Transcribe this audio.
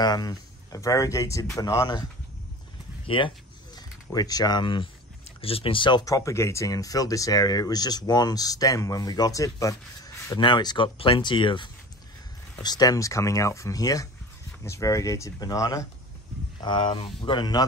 A variegated banana here, which has just been self-propagating and filled this area. It was just one stem when we got it, but now it's got plenty of stems coming out from here. This variegated banana. We've got another.